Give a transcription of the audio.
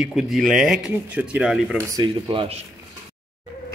Bico de leque. Deixa eu tirar ali para vocês do plástico.